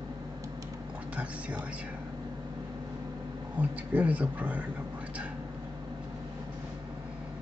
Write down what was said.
Вот так сделать. Вот теперь это правильно будет.